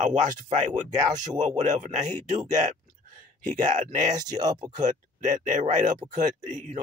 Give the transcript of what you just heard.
I watched the fight with Gausha or whatever. Now he got a nasty uppercut. That right uppercut, you know,